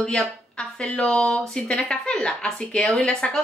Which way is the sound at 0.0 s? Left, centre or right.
Centre.